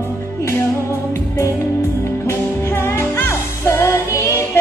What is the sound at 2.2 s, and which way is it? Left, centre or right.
Music, left.